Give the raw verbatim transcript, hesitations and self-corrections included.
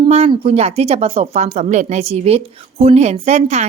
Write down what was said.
มั่น คุณอยากที่จะประสบความสำเร็จในชีวิต คุณเห็นเส้นทาง